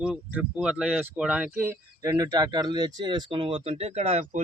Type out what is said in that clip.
Trip అట్లా వేసుకోవడానికి 2 ట్రాక్టర్లు తెచ్చి వేసుకొని పోతుంటే ఇక్కడ.